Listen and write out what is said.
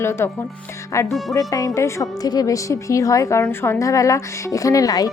তখন। আর দুপুরের টাইমটাই সব থেকে বেশি ভিড় হয়, কারণ সন্ধ্যাবেলা এখানে লাইট।